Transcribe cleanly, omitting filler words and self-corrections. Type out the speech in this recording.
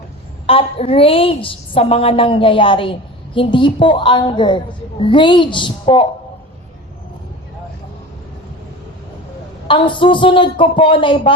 At rage sa mga nangyayari. Hindi po anger, rage po. Ang susunod ko po na iba.